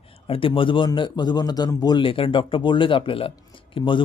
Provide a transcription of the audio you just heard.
आणि ते मधुबन जाऊन बोलले, कारण डॉक्टर बोललेत आपल्याला की.